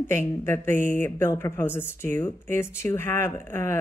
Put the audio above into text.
Thing that the bill proposes to do is to have